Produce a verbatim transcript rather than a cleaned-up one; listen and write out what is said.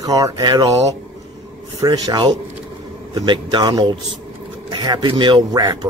Car at all, fresh out the McDonald's Happy Meal wrapper.